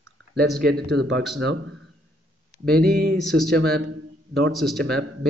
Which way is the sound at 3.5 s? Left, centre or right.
Right.